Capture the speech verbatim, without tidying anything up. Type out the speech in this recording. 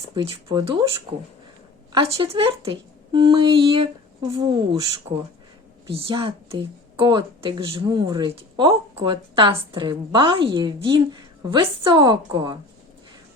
Спить в подушку, а четвертий миє вушко. П'ятий котик жмурить око та стрибає він високо.